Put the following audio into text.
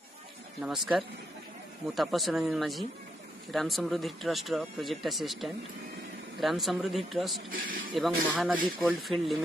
ନମସ୍କାର, ମୁଁ ତାପସ ରଞ୍ଜନ ମାଝୀ, ଗ୍ରାମ ସମୃଦ୍ଧି ଟ୍ରଷ୍ଟର ପ୍ରୋଜେକ୍ଟ ଆସିଷ୍ଟାଣ୍ଟ। ଗ୍ରାମ ସମୃଦ୍ଧି ଟ୍ରଷ୍ଟ ଏବଂ ମହାନଦୀ କୋଲ୍ଡ ଫିଲ୍ଡ।